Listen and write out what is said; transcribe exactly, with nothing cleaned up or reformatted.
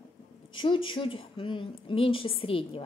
Чуть-чуть меньше среднего.